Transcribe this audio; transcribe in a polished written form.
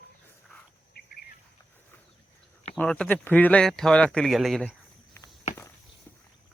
मला वाटतं ते फ्रीजला ठेवायला लागतील गेले गेले.